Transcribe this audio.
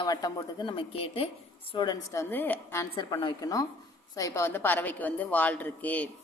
வட்டம் போட்டுக்கு நம்ம கேட்டு ஸ்டூடெண்ட்ஸ்கிட்ட வந்து ஆன்சர் பண்ண வைக்கணும். ஸோ இப்போ வந்து பறவைக்கு வந்து வால் இருக்குது.